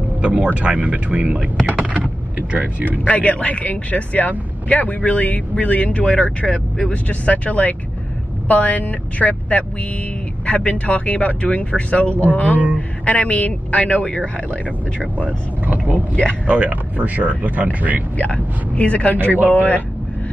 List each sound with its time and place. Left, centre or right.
0.2 s speech: right
3.1 s speech: left
15.6 s speech: right
18.1 s speech: left